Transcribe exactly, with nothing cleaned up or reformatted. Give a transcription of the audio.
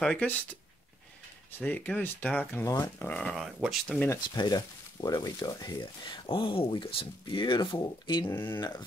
Focused. See, it goes dark and light. All right, watch the minutes, Peter. What have we got here? Oh, we got some beautiful in.